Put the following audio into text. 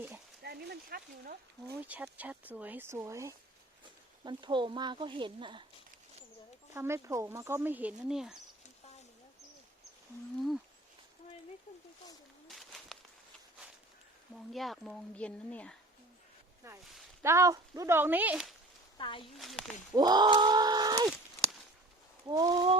แต่อันนี้มันชัดอยู่เนาะ โอ้ยชัดชัดสวยสวย มันโผล่มาก็เห็นน่ะ ถ้าไม่โผล่มาก็ไม่เห็นนะเนี่ย ตายหมดแล้วพี่ อืม ทำไมไม่ขึ้นใกล้ๆกันนะ มองยากมองเย็นนะเนี่ย ไหน ดาวดูดอกนี้ ตายอยู่เป็น ว้ายโอ้